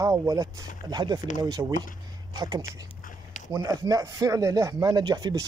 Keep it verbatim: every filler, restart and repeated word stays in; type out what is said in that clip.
محاولة الهدف اللي ناوي يسويه تحكمت فيه، وان أثناء فعله له ما نجح فيه.